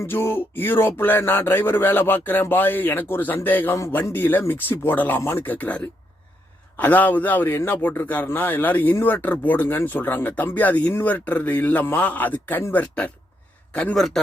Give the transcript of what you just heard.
ஈரோப்பில் நான் டிரைவர் வேலை பார்க்குறேன் பாய், எனக்கு ஒரு சந்தேகம், வண்டியில் மிக்சி போடலாமான்னு கேட்குறாரு. அதாவது அவர் என்ன போட்டிருக்காருன்னா, எல்லாரும் இன்வெர்டர் போடுங்கன்னு சொல்கிறாங்க. தம்பி, அது இன்வெர்டர் இல்லைம்மா, அது கன்வெர்டர்.